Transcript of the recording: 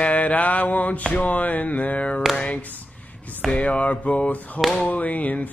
I won't join their ranks, 'cause they are both holy and